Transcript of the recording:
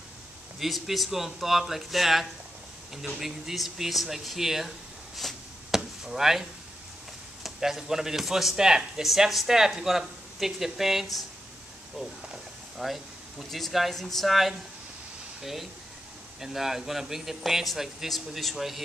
This piece go on top like that, and you bring this piece like here. Alright, that's gonna be the first step. The second step, you're gonna take the pants. Oh, alright, put these guys inside, okay, and you're gonna bring the pants like this position right here.